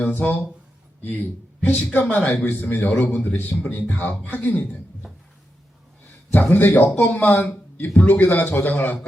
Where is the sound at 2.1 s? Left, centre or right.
Left.